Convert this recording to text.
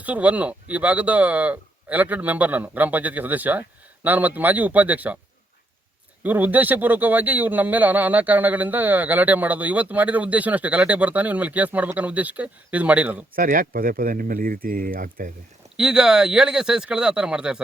ಹೊಸೂರು 1 ಈ ಭಾಗದ elected member, ನಾನು ಗ್ರಾಮ ಪಂಚಾಯತ್ಗೆ ಸದಸ್ಯ ನಾನು ಮತ್ತು ಮಾಜಿ ಉಪಾಧ್ಯಕ್ಷ. ಇವರು ಉದ್ದೇಶಪೂರ್ವಕವಾಗಿ ಇವ್ರು ನಮ್ಮ ಮೇಲೆ ಅನಾಕಾರಣಗಳಿಂದ ಗಲಾಟೆ ಮಾಡೋದು. ಇವತ್ತು ಮಾಡಿರೋ ಉದ್ದೇಶನೂ ಅಷ್ಟೇ, ಗಲಾಟೆ ಬರ್ತಾನೆ, ಇವ್ರ ಮೇಲೆ ಕೇಸ್ ಮಾಡ್ಬೇಕನ್ನೋ ಉದ್ದೇಶಕ್ಕೆ ಇದು ಮಾಡಿರೋದು. ಸರ್, ಯಾಕೆ ಪದೇ ಪದೇ ನಿಮ್ಮಲ್ಲಿ ಈ ರೀತಿ ಆಗ್ತಾ ಇದೆ? ಈಗ ಏಳಿಗೆ ಸಹಿಸ್ಕೊಳ್ಳದೆ ಆ ಥರ ಮಾಡ್ತಾರೆ ಸರ್.